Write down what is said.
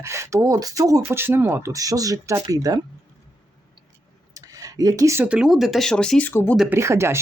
То от з цього і почнемо тут. Що з життя піде? Якісь от люди, те, що російською буде приходящі.